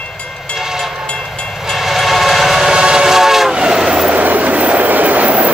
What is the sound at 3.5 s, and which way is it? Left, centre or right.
Train, right.